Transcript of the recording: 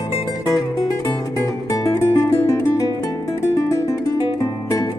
(no speech)